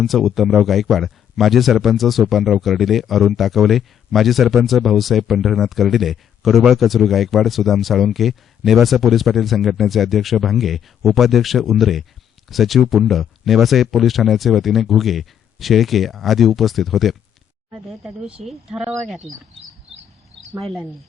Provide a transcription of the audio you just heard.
उत्तमराव गायकवाड, माजी सरपंच सोपानराव कर्डिले, अरुण ताकवले, माजी सरपंच भाऊसाहेब पंढरीनाथ कर्डिले, कडुबाळ कचरू गायकवाड, सुदाम साळुंके, नेवासा पोलीस पाटील संघटनेचे अध्यक्ष भांगे, उपाध्यक्ष उंदरे, सचिव पुंड, नेवासा पोलीस ठाण्याचे वतीने घुगे, शेळके आदी उपस्थित होते. मध्ये त्या दिवशी ठराव घेतला महिलांनी.